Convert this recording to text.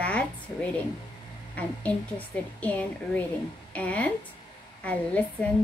That's reading. I'm interested in reading and I listen.